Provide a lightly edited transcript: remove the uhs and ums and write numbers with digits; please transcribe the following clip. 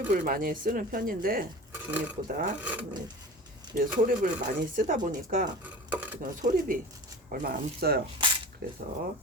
을 많이 쓰는 편인데 중립보다 소립을 많이 쓰다 보니까 지금 소립이 얼마 안 써요. 그래서.